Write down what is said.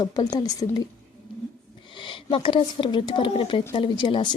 ఫలితాలు ఇస్తుంది. మకర రాశి వారి వృత్తిపరమైన ప్రయత్నాలు విజయాలు.